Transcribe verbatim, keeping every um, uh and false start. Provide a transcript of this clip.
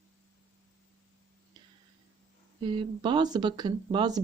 Ee, bazı bakın bazı.